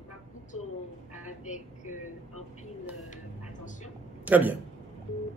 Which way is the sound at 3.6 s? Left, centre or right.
Left.